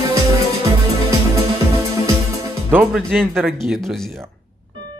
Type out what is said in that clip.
Добрый день, дорогие друзья!